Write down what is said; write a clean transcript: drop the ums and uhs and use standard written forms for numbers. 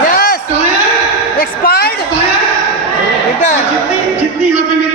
Yes. Expired. Return. जितनी यहाँ पे मेरी।